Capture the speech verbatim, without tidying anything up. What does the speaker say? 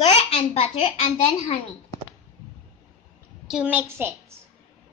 And butter and then honey to mix it.